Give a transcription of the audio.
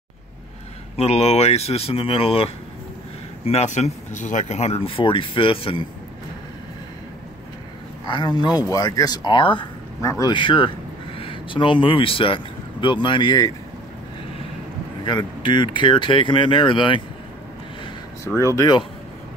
Little oasis in the middle of nothing. This is like 145th and I don't know what, I guess R? I'm not really sure. It's an old movie set, built in 98. I got a dude caretaking it and everything. It's the real deal.